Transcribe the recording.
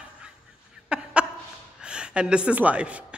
And this is life.